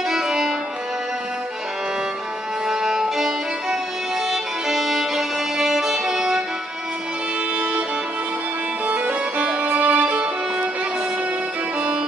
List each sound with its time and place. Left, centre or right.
0.1 s music: centre
2.7 s music: centre
7.5 s music: right
8.8 s music: right